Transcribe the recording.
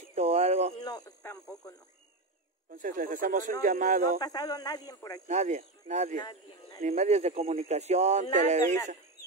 O algo. No, tampoco no. Entonces les hacemos un llamado. No ha pasado nadie por aquí. Nadie, nadie. Nadie, nadie. Ni medios de comunicación, nada, Televisa. Nada.